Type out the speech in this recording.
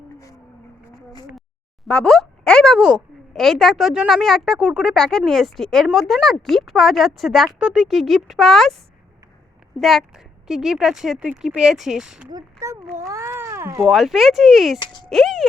বাবু, এই বাবু, এই দেখ, তোর জন্য আমি একটা কুরকুরে প্যাকেট নিয়ে এসেছি। এর মধ্যে না গিফট পাওয়া যাচ্ছে। দেখ তো তুই কি গিফট পাস। দেখ কি গিফট আছে, তুই কি পেয়েছিস? দুটো বল। বল পেয়েছিস? এই।